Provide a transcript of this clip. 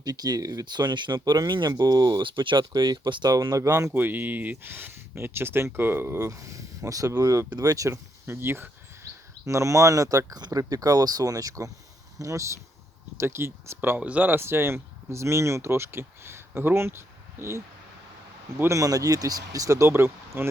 Опіки від сонячного проміння, бо спочатку я їх поставив на ганку і частенько, особливо під вечір, їх нормально так припікало сонечко. Ось такі справи. Зараз я їм зміню трошки ґрунт і будемо надіятись, після добрив вони.